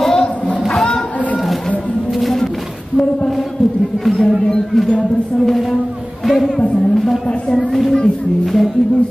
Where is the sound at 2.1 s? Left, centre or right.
Centre.